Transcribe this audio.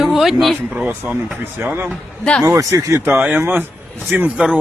Сьогодні Нашим православним християнам. Да. Ми вас всіх вітаємо, всім здоров'я.